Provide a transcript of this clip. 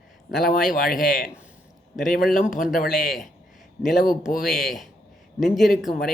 நலமாய் வாழ்க. நிறைவெள்ளம் போன்றவளே, நிலவு பூவே, நெஞ்சிருக்கும் வரை.